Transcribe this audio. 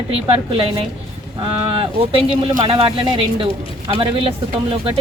Tree పార్కులు అయినాయి. Open జిమ్లు మన వాటిలోనే 2, అమరవీరుల స్తూపంలో ఒకటి,